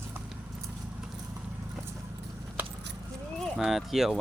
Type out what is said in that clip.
มาเที่ยว